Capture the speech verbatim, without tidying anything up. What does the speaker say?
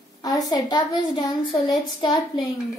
Our setup is done, so let's start playing.